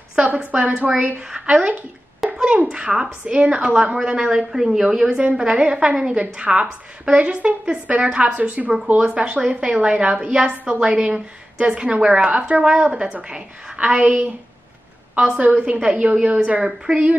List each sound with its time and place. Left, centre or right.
0.5 s a woman's voice: right
1.3 s a woman's voice: centre
9.0 s a woman's voice: centre
15.3 s a woman's voice: right